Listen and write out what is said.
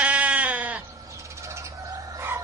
(no speech)